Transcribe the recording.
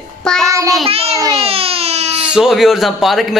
Park में। So viewers, हम park में।